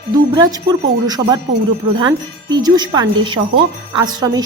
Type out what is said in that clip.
দুবরাজপুর পৌরসভার পৌরপ্রধান পীযূষ পাণ্ডে সহ আশ্রমের।